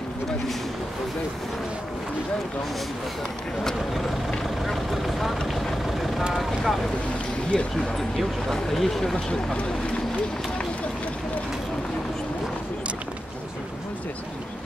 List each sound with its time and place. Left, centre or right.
4.3 s vehicle: centre
7.5 s speech: centre